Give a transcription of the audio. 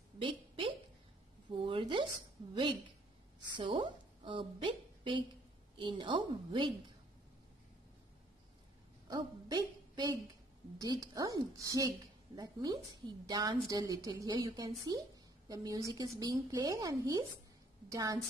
Big pig wore this wig. So, a big pig in a wig. A big pig did a jig. That means he danced a little. Here you can see the music is being played and he's dancing.